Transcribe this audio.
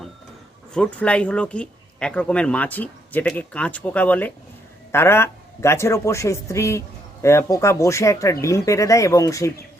Fruit fly হলো কি এক রকমের মাছি, যেটাকে কাঁচ পোকা বলে। তারা গাছের ওপর সেই স্ত্রী পোকা বসে একটা ডিম পেড়ে দেয় এবং সেই